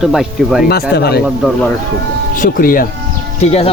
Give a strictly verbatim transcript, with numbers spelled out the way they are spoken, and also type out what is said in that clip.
বাঁচতে পারি, বাঁচতে পারে। আল্লাহর দরবারে শুকর। শুক্রিয়া, ঠিক আছে।